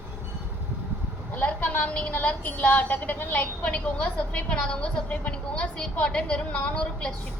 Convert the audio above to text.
நல்லா இருக்கா மேம்? நீங்கள் நல்லா இருக்கீங்களா? டக்கு டக்குன்னு லைக் பண்ணிக்கோங்க. சப்ஸ்கிரைப் பண்ணாதவங்க சப்ஸ்கிரைப் பண்ணிக்கோங்க. சில்க் காட்டன் வெறும் 400 ப்ளஸ்.